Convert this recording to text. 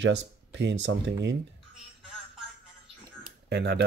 Just pin something in. And at that